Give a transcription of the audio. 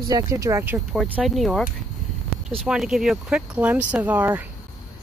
Executive Director of Portside, New York. Just wanted to give you a quick glimpse of our